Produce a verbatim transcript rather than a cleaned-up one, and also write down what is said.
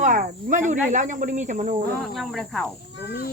ว่ามาอยู่นี่แล้วยังบ่ได้มีสมโนเลย ยังบ่ได้เข้า บ่มี